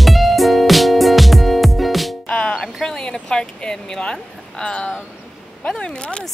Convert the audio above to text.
I'm currently in a park in Milan. By the way, Milan is